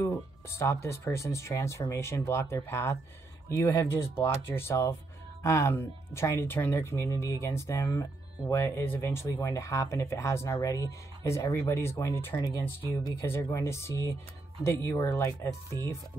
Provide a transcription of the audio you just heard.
Stop this person's transformation, block their path. You have just blocked yourself, trying to turn their community against them. What is eventually going to happen, if it hasn't already, is everybody's going to turn against you because they're going to see that you are like a thief.